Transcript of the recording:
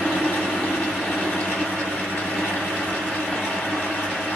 (no speech)